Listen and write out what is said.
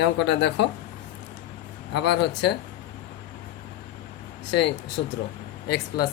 অঙ্কটা দেখো, আবার হচ্ছে সেই সূত্র, এক্স প্লাস।